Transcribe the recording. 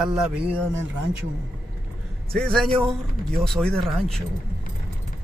La vida en el rancho. Sí, señor, yo soy de rancho.